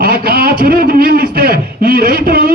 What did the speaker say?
ఆ చెరువుకు నీళ్లు ఇస్తే ఈ రైతులు.